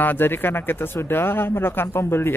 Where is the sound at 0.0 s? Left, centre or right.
Left.